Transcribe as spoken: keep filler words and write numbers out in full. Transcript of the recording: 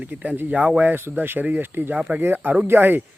की त्यांची या वयातसुद्धा शरीरयष्टी ज्या प्रकारे आरोग्य आहे.